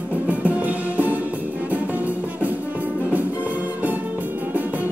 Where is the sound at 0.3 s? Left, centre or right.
Right.